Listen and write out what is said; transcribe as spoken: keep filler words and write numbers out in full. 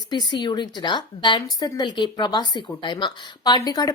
P C യൂണിറ്റിന് band set നൽകി പ്രവാസി കൂട്ടായ്മ. പാണ്ടിക്കാട്.